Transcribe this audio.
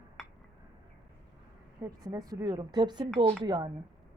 Hepsine sürüyorum. Tepsim doldu yani.